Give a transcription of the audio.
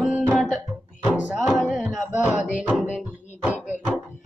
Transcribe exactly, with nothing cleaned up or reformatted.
දුන්නට ඔබේ සහාය ලබා දෙන්න නීතිවල.